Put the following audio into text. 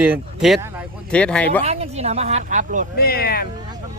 เทสให้บ่ ทางกันสินะมาหัดขับรถ แม่น